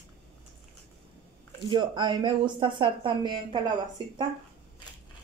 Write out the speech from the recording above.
A mí me gusta asar también calabacita.